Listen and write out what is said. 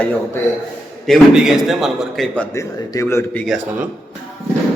అవి ఒకటి టేబుల్ పీకేస్తే మన వర్క్ అయిపోద్ది. అది టేబుల్ ఒకటి పీకేస్తాను.